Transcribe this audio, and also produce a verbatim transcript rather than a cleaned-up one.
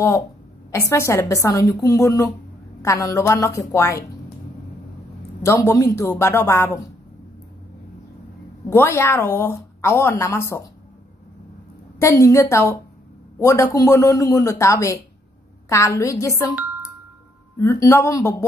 Especially besano nyukumbono kanan loba no ke kwai. Don bominto bado babum. Go yaro wo awo namaso. Ten ninga taw wo da kumbono nungo no tabe ka lu gisem nobum.